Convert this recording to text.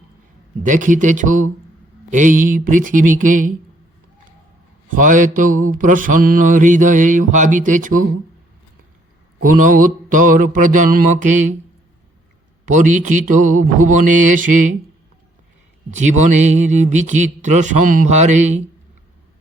দেখিতেছ এই পৃথিবীকে, হয়তো প্রসন্ন হৃদয়ে ভাবিতেছ, কোন উত্তর প্রজন্মকে পরিচিত ভুবনে এসে জীবনের বিচিত্র সম্ভারে।